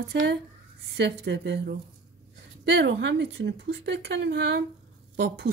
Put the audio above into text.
سفت به رو هم می‌تونیم پوست بکنیم هم با پوست.